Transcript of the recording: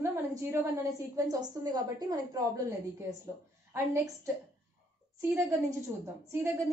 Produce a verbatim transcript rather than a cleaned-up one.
మనకి zero one అనే sequence వస్తుంది కాబట్టి మనకి ప్రాబ్లం లేదు ఈ కేసులో. And next C దగ్గర నుంచి చూద్దాం. సి దగ్గర.